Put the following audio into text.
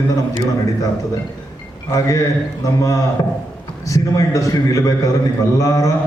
ನಮ್ಮ ಜೀವನ ನಡೀತಾ ಇರ್ತದೆ. ಹಾಗೆ ನಮ್ಮ ಸಿನಿಮಾ ಇಂಡಸ್ಟ್ರಿ ನಿಲ್ಲಬೇಕಾದ್ರೆ ನಿಮ್ಮೆಲ್ಲರ.